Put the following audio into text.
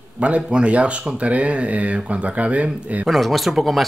Vale, bueno, ya os contaré cuando acabe. Bueno, os muestro un poco más.